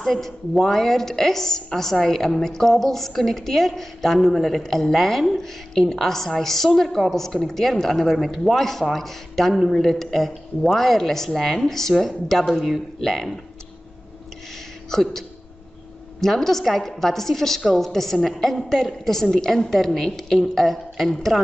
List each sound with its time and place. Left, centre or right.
0.0 s a woman's voice: centre
14.9 s a woman's voice: centre